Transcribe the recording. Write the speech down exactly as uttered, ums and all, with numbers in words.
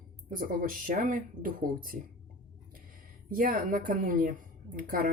З овощами в духовці. Я накануні.